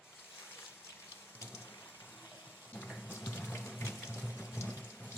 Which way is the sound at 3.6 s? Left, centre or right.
Left.